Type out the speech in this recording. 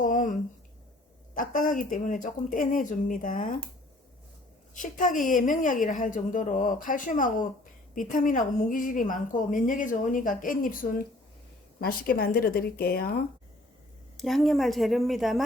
조금 딱딱하기 때문에 조금 떼내줍니다. 식탁 위에 명약이라 할 정도로 칼슘하고 비타민하고 무기질이 많고 면역에 좋으니까 깻잎순 맛있게 만들어 드릴게요. 양념할 재료입니다.